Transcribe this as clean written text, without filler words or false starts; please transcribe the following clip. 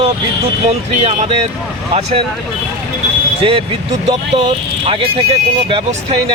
বিদ্যুৎ মন্ত্রী আমাদের আছেন, যে বিদ্যুৎ দপ্তর আগে থেকে কোনো ব্যবস্থাই।